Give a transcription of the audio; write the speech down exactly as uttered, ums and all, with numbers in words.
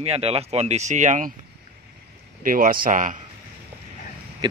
Ini adalah kondisi yang dewasa.